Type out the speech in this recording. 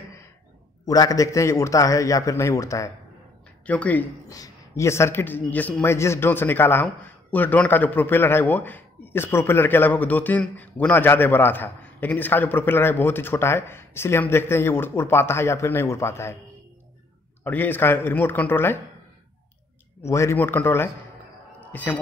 उड़ा के देखते हैं ये उड़ता है या फिर नहीं उड़ता है, क्योंकि ये सर्किट मैं जिस ड्रोन से निकाला हूँ उस ड्रोन का जो प्रोपेलर है वो इस प्रोपेलर के लगभग 2-3 गुना ज़्यादा बड़ा था, लेकिन इसका जो प्रोपेलर है बहुत ही छोटा है, इसलिए हम देखते हैं ये उड़ पाता है या फिर नहीं उड़ पाता है। और ये इसका रिमोट कंट्रोल है, वही रिमोट कंट्रोल है, इसे हम।